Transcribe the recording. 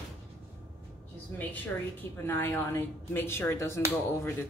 Just make sure you keep an eye on it. Make sure it doesn't go over the